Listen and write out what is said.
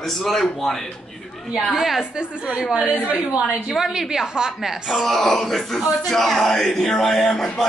This is what I wanted you to be. Yeah. Yes, this is what he wanted me to be. That is what he wanted you to be. You wanted me to be a hot mess. Hello, this is Ty, and here I am with my